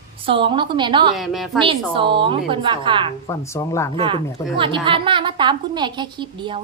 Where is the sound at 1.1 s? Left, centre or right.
Centre.